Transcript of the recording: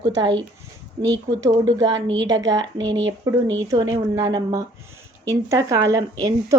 దక్కుతాయి. నీకు తోడుగా నీడగా నేను ఎప్పుడూ నీతోనే ఉన్నానమ్మా. ఇంతకాలం ఎంతో.